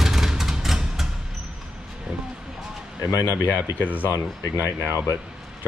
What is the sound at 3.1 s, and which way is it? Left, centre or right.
Speech, right.